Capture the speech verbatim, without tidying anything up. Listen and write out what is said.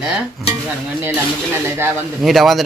பாருங்க, எண்ணெயெல்லாம் மட்டும் நல்லா இதாக வந்து நீட்டாக வந்து.